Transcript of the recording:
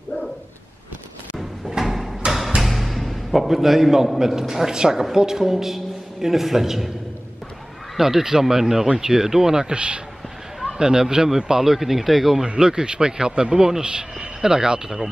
Wat moet nou iemand met 8 zakken potgrond in een flatje? Nou, dit is dan mijn rondje Doornakkers. En we zijn een paar leuke dingen tegengekomen. Leuke gesprekken gehad met bewoners. En daar gaat het nog om.